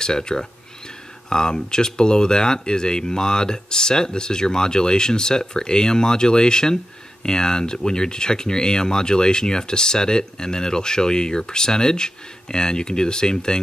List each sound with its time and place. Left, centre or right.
0.0 s speech: centre